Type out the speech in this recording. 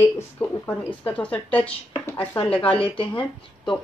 इसके ऊपर इसका थोड़ा सा टच ऐसा लगा लेते हैं। तो।